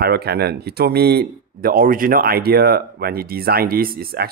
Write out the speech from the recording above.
Pyrocannon. He told me the original idea when he designed this is